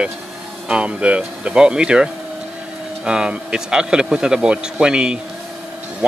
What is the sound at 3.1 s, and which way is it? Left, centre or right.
Speech, centre.